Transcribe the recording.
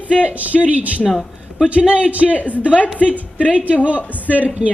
Щорічно, починаючи з 23 серпня.